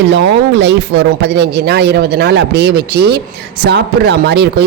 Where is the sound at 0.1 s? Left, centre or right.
Right.